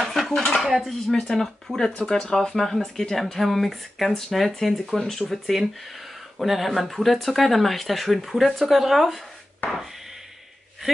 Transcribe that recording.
Apfelkuchen fertig. Ich möchte da noch Puderzucker drauf machen. Das geht ja im Thermomix ganz schnell. 10 Sekunden, Stufe 10. Und dann hat man Puderzucker. Dann mache ich da schön Puderzucker drauf.